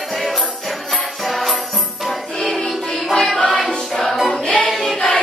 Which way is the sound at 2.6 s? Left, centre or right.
Centre.